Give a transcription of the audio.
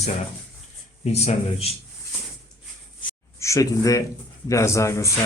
Bilgisayarlar için. Şu şekilde biraz daha göster.